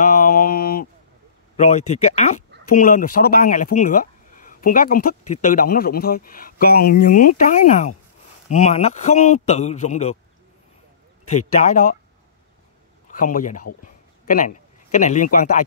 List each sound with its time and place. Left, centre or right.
0.0 s a sound: left
1.6 s a man's voice: left
11.6 s a man's voice: left
13.1 s a man's voice: left